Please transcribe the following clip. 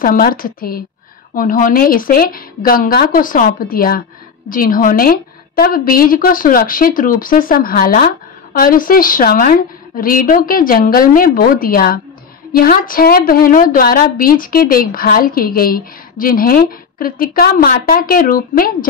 समर्थ थे। उन्होंने इसे गंगा को सौंप दिया, जिन्होंने तब बीज को सुरक्षित रूप से संभाला और इसे श्रवण रीडो के जंगल में बो दिया। यहाँ 6 बहनों द्वारा बीज की देखभाल की गई, जिन्हें कृतिका माता के रूप में।